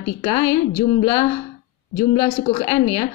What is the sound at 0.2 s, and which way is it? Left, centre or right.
Speech, centre.